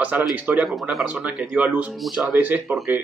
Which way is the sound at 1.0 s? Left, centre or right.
Centre.